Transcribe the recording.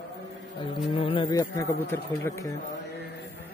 इन्होंने भी अपने कबूतर खोल रखे हैं।